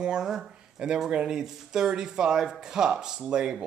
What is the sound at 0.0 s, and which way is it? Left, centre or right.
Speech, centre.